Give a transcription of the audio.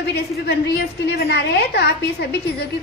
भी रेसिपी बन रही है उसके लिए बना रहे हैं, तो आप ये सभी चीज़ों की।